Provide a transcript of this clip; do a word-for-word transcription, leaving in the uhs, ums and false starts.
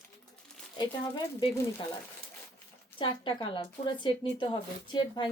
এটা হবে বেগুনি কালার। চারটা কালার, পুরো সেট নিতে হবে, সেট।